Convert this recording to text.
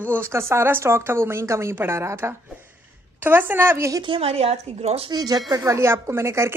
वो उसका सारा स्टॉक था वो वहीं का वहीं पड़ा रहा था। तो बस ना अब यही थी हमारी आज की ग्रॉसरी झटपट वाली, आपको मैंने करके।